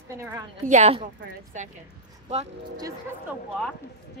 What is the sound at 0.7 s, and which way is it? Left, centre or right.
Speech, right.